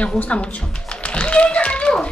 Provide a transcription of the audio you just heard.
Me gusta mucho.